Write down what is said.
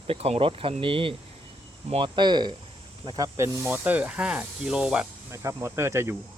สเปคของรถคันนี้ มอเตอร์นะครับเป็นมอเตอร์ 5 กิโลวัตต์นะครับมอเตอร์จะอยู่